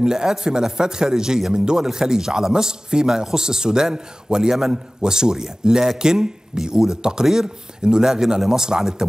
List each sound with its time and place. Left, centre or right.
0.0 s a man's voice: centre